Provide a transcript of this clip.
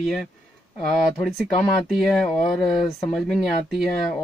है, थोड़ी सी कम आती है और समझ में नहीं आती है।